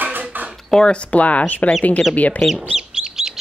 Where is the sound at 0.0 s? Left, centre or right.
Right.